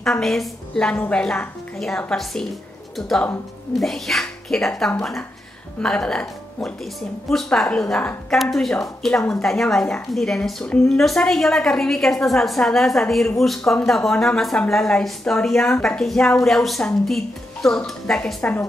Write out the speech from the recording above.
A més, la novel·la, que ja de per si tothom deia que era tan bona, m'ha agradat moltíssim. Us parlo de Canto jo i la muntanya balla, d'Irene Solà. No seré jo la que arribi a aquestes alçades a dir-vos com de bona m'ha semblat la història, perquè ja haureu sentit tot d'aquesta novel·la.